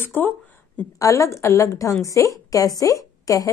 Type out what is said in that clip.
को अलग अलग ढंग से कैसे कह।